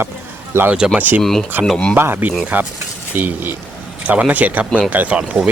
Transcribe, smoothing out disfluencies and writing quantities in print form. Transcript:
เราจะมาชิมขนมบ้าบิ่นครับ ที่สะหวันนะเขตครับเมืองไกรสอนภูมิ